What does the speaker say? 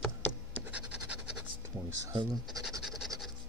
27.